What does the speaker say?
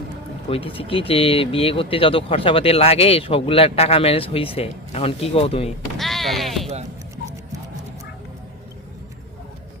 কইতেছি কি যে বিয়ে করতে যত খরচাপাতি লাগে সবগুলার টাকা ম্যানেজ হইছে, এখন কি কও তুমি? তাহলে আসবা।